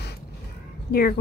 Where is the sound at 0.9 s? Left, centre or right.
Left.